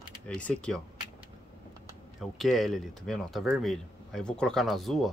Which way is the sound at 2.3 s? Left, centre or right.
Centre.